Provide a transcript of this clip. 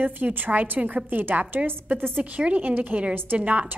UFU tried to encrypt the adapters, but the security indicators did not